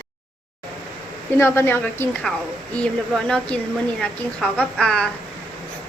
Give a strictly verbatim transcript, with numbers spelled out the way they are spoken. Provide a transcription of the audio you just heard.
พี่น้องตอนนี้ออนก็กินข้าวอิ่มเรียบร้อยเนาะกินมื้อนี้นะกินข้าวกับอ่า